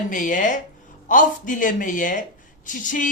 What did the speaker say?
Gelmeye, af dilemeye, çiçeği.